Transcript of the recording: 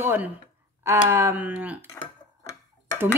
Doon.